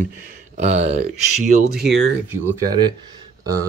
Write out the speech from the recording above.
shield here, if you look at it.